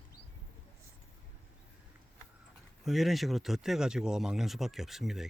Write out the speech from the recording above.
이런 식으로 덧대 가지고 막는 수밖에 없습니다.